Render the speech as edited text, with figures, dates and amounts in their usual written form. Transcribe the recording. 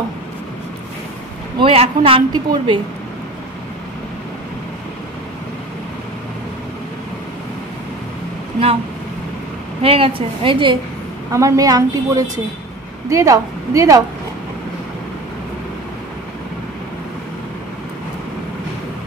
ওই এখন আংটি পরবে। নাও, হয়ে গেছে। এই যে আমার মেয়ে আংটি পরেছে, দিয়ে দাও, দিয়ে দাও।